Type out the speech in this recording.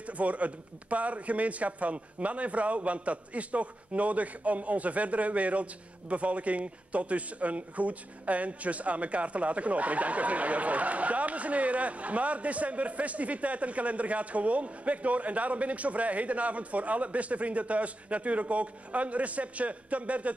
Voor het paargemeenschap van man en vrouw, want dat is toch nodig om onze verdere wereldbevolking tot dus een goed eindjes aan elkaar te laten knopen. Ik dank u vriendelijk daarvoor. Dames en heren, maar december festiviteitenkalender gaat gewoon weg door. En daarom ben ik zo vrij hedenavond voor alle beste vrienden thuis natuurlijk ook een receptje ten berde.